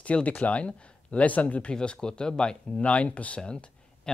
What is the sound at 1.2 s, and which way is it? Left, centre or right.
Speech, left.